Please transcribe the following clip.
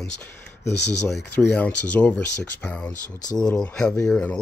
This is like 3 ounces over 6 pounds, so it's a little heavier and a